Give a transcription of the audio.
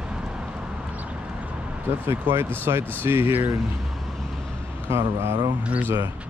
Definitely quite the sight to see here in Colorado. Here's a